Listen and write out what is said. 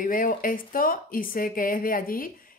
Y veo esto y sé que es de allí.